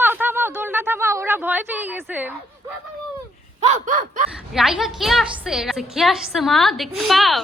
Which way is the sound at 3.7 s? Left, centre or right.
Right.